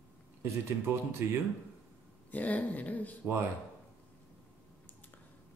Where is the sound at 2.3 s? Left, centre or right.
Left.